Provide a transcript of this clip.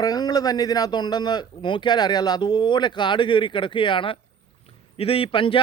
മൃഗങ്ങൾ തന്നെ ഇതിനകത്തുണ്ടെന്ന് നോക്കിയാൽ അറിയാമല്ലോ, അതുപോലെ കാട് കയറി കിടക്കുകയാണ്. ഇത് ഈ.